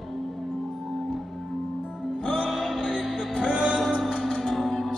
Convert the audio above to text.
Take the pill.